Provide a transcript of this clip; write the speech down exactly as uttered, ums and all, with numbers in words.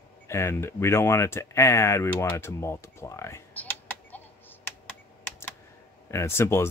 And we don't want it to add, we want it to multiply. And it's simple as